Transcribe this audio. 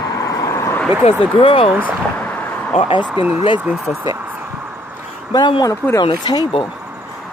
Because the girls are asking the lesbian for sex. But I want to put it on the table.